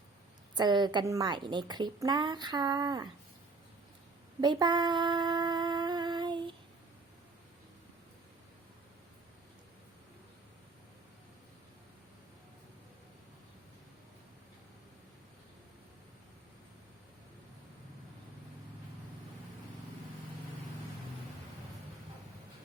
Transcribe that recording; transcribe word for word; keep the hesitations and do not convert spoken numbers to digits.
เจอกันใหม่ในคลิปหน้าค่ะ บ๊ายบาย